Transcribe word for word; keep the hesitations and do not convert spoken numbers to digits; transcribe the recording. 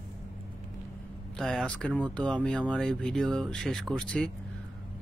তাই আজকের মতো আমি আমার এই ভিডিও শেষ করছি।